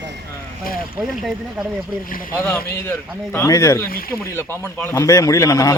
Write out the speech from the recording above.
புயல் டயத்துல கடல் எப்படி இருக்குன்னு அதான் அமைதியா இருக்கு. அமைதியா இருக்கு. நிக்க முடியல பாம்பன் பாலம். நம்பவே முடியல நம்ம.